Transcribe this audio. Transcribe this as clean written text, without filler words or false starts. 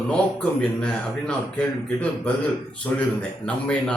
நோக்கம் என்ன அப்படின்னு நான் ஒரு கேள்வி கேட்டு ஒரு பதில் சொல்லியிருந்தேன். நம்மை.